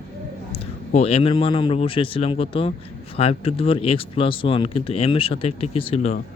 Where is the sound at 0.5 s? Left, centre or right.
Left.